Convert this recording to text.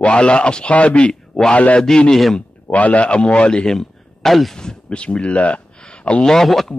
وعلى أصحابي وعلى دينهم وعلى أموالهم. ألف بسم الله. الله أكبر.